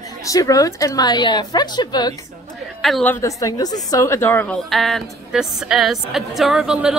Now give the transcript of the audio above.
She wrote in my friendship book. I love this thing. This is so adorable. And this is adorable little